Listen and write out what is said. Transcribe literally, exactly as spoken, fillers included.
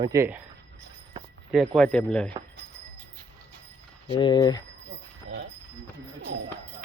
เจ๊ เจ๊กล้วยเต็มเลย เออ